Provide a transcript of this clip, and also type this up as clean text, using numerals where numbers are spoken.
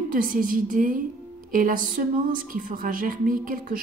De ces idées est la semence qui fera germer quelque